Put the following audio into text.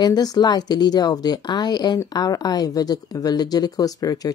In this light, the leader of the INRI Evangelical Spiritual.